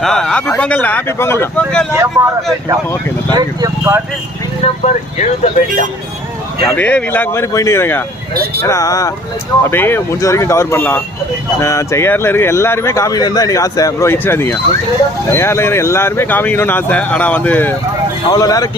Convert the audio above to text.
Happy Pongal, happy Pongal. ஓகேண்ணா, thank you. ATM கார்டில் பின் number எழுத வேண்டாம். அப்படியே வீலாக் மாதிரி போயின்னு இருக்கிறேங்க. ஏன்னா அப்படியே முடிஞ்ச வரைக்கும் கவர் பண்ணலாம். செய்யாறில் இருக்க எல்லாருமே காமிக்கணும்னு தான் எனக்கு ஆசை. ப்ரோ, இச்சாதீங்க. செய்யாறில் இருக்கிற எல்லாருமே காமிக்கணும்னு ஆசை. ஆனால் வந்து அவ்வளோ நேரம்.